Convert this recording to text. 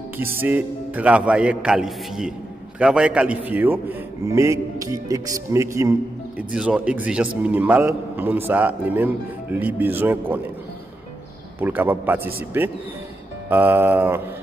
Ki se travayè kalifye. Travayè kalifye yo, men ki, dizon, egzijans minimal moun sa li menm li bezwen konnen pou l kapab patisipe.